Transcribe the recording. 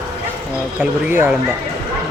Kalaburagi Aland.